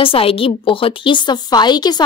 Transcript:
आएगी, बहुत ही सफाई के साथ।